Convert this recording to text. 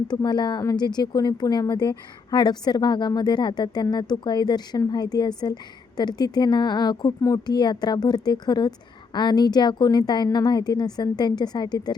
तुम्हाला म्हणजे जे कोणी पुण्यामध्ये हडपसर भागामध्ये राहतात त्यांना तुकाई दर्शन माहिती असेल, तर तिथे ना खूप मोठी यात्रा भरते खरंच. आणि ज्या कोणी ताईंना माहिती नसेल त्यांच्यासाठी तर.